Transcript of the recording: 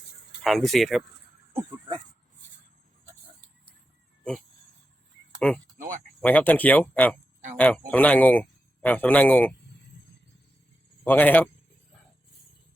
ผ่านพิเศษครับ ไงครับท่านเขียวอ้าว อ้าวทำหน้างงอ้าวทำหน้างง ว่าไงครับ